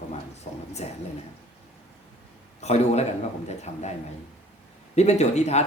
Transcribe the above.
ประมาณ2-3 แสนเลยนะครับ คอยดูแล้วกันว่าผมจะทำได้ไหม นี่เป็นโจทย์ที่ท้า